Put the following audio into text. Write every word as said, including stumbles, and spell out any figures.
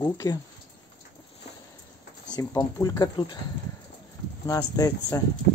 Луки. Симпампулька тут у нас остается.